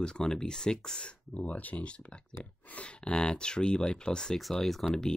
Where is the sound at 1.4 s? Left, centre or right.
Left.